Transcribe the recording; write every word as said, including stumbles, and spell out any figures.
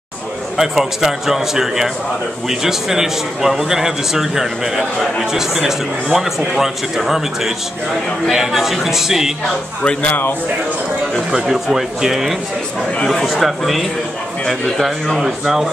Hi folks, Don Jones here again. We just finished, well, we're gonna have dessert here in a minute, but we just finished a wonderful brunch at the Hermitage. And as you can see, right now, there's my beautiful wife Jane, beautiful Stephanie, and the dining room is now